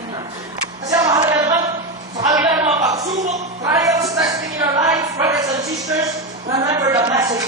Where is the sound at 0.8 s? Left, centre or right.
Centre.